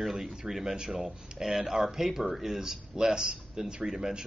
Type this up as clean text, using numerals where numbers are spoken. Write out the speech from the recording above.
Nearly three-dimensional, and our paper is less than three-dimensional.